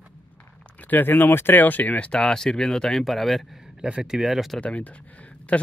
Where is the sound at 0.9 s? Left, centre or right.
Left; by 3.4 s centre.